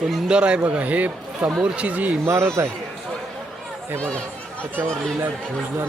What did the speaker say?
सुंदर आहे बघा. हे समोरची जी इमारत आहे, हे बघा, त्याच्यावर लिहिलं आहे भोजनालय.